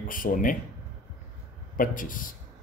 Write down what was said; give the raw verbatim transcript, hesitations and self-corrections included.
એકસો ને પચીસ.